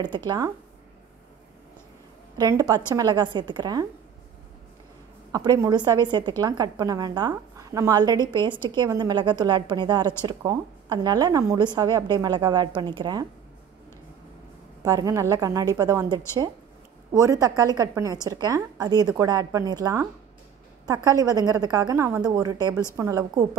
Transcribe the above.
எடுத்துக்கலாம். 2 பச்சை மிளகாய் சேர்த்துக்கிறேன். அப்படியே முழுசாகவே சேர்த்துக்கலாம், கட் பண்ண வேண்டாம். நம்ம ஆல்ரெடி பேஸ்ட்டுக்கே வந்து மிளகாத்தூள் ஆட் பண்ணி தான் அரைச்சிருக்கோம். அதனால் நான் முழுசாகவே அப்படியே மிளகாவை ஆட் பண்ணிக்கிறேன். பாருங்கள், நல்லா கண்ணாடி பதம் வந்துடுச்சு. ஒரு தக்காளி கட் பண்ணி வச்சுருக்கேன், அது இது கூட ஆட் பண்ணிடலாம். தக்காளி வதங்கிறதுக்காக நான் வந்து 1 டேபிள் ஸ்பூன் அளவுக்கு உப்பு.